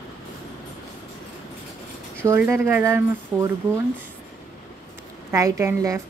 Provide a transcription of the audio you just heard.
Shoulder girdle में 4 bones, right and left.